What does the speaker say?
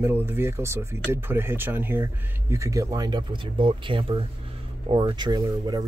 Middle of the vehicle, so if you did put a hitch on here, you could get lined up with your boat, camper, or trailer, or whatever.